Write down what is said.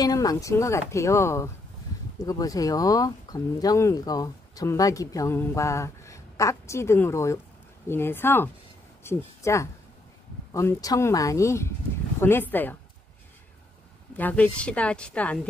얘는 망친 것 같아요. 이거 보세요. 검정 이거 점박이병과 깍지 등으로 인해서 진짜 엄청 많이 보냈어요. 약을 치다 치다 안